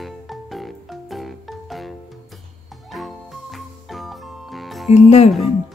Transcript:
11.